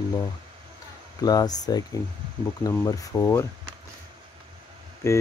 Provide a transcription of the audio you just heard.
Class second, book number 4, page.